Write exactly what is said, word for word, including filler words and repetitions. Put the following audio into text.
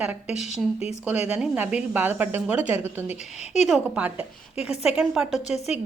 Correct decision తీసుకోలేదని నబీల్ బాధపడడం కూడా జరుగుతుంది. ఇది ఒక పార్ట్. ఇక సెకండ్ పార్ట్ వచ్చేసి.